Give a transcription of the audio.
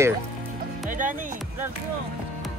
Hey Danny, gloves mo.